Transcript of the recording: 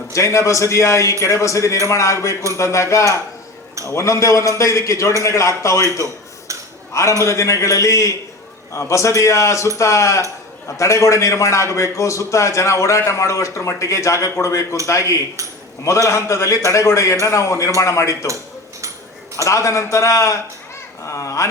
ಜೈನ ಬಸದಿಯ ಈ ಕೆರೆ ಬಸದಿ ನಿರ್ಮಾಣ ಆಗಬೇಕು ಅಂತಂದಾಗ ಒಂದೊಂದೇ ಒಂದೊಂದೇ ಇದಕ್ಕೆ ಜೋಡಣೆಗಳಾಗ್ತಾ ಹೋಯಿತು. ಆರಂಭದ ದಿನಗಳಲ್ಲಿ ಬಸದಿಯ ಸುತ್ತ ತಡೆಗೋಡೆ ನಿರ್ಮಾಣ ಆಗಬೇಕು, ಸುತ್ತ ಜನ ಓಡಾಟ ಮಾಡುವಷ್ಟರ ಮಟ್ಟಿಗೆ ಜಾಗ ಕೊಡಬೇಕು ಅಂತಾಗಿ ಮೊದಲ ಹಂತದಲ್ಲಿ ತಡೆಗೋಡೆಯನ್ನು ನಾವು ನಿರ್ಮಾಣ ಮಾಡಿತ್ತು. ಅದಾದ ನಂತರ.